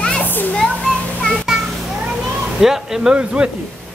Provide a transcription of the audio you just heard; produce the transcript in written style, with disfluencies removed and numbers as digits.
That's moving. Yep, it moves with you.